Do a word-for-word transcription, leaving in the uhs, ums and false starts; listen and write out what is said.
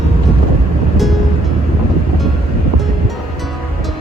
(no speech)